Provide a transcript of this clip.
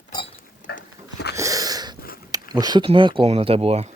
Ось тут моя комната була.